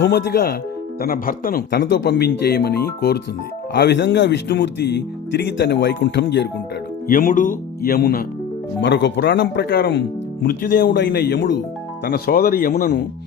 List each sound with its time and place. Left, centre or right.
0.0 s speech: left